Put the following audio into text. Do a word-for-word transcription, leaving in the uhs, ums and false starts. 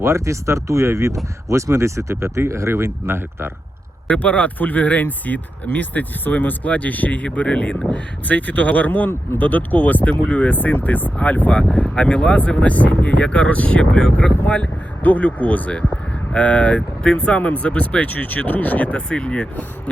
Вартість стартує від вісімдесяти п'яти гривень на гектар. Препарат Фульвігрейн Сід містить в своєму складі ще й гіберелін. Цей фітогормон додатково стимулює синтез альфа-амілази в насінні, яка розщеплює крахмаль до глюкози, тим самим забезпечуючи дружні та сильні